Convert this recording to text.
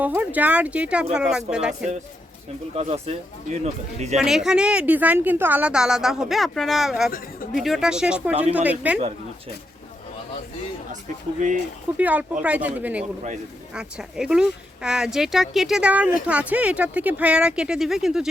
বহর, যার যেটা ভালো লাগবে দেখেন। সিম্পল কাজ আছে, বিভিন্ন ডিজাইন। মানে এখানে ডিজাইন কিন্তু আলাদা আলাদা হবে, আপনারা ভিডিওটা শেষ পর্যন্ত দেখবেন। আর কি, বুঝছেন? আজকে খুবই খুবই অল্প প্রাইসে দিবেন এগুলো। প্রাইসে দিব। আচ্ছা, এগুলো যেটা কেটে দেওয়ার মতো আছে এটার থেকে ভাইয়ারা কেটে দিবে, কিন্তু।